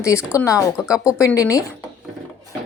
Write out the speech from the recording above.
తీసుకున్న ఒక కప్పు పిండిని.